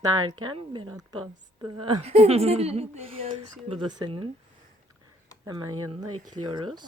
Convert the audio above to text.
Derken Berat bastı. Bu da senin. Hemen yanına ekliyoruz.